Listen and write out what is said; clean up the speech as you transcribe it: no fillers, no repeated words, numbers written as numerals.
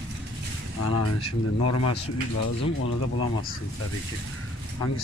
Ana şimdi normal su lazım, onu da bulamazsın tabii ki. Hangi